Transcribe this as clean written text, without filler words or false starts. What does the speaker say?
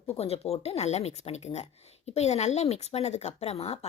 உப்பு கொஞ்சம் போட்டு நல்லா மிக்ஸ் பண்ணிக்கோங்க. இப்போ இதை நல்லா மிக்ஸ் பண்ணதுக்கப்புறமா.